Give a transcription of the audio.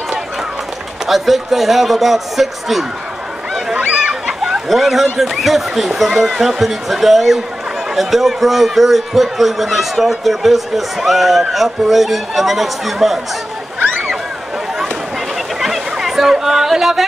I think they have about 60, 150 from their company today, and they'll grow very quickly when they start their business operating in the next few months. So, îl avem.